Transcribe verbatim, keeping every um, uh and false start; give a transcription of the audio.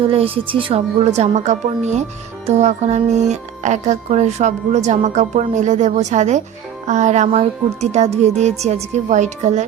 চলে এসেছি সবগুলো জামা কাপড় নিয়ে। তো এখন আমি এক এক করে সবগুলো জামা কাপড় মেলে দেবো ছাদে। আর আমার কুর্তিটা ধুয়ে দিয়েছি আজকে হোয়াইট কালার।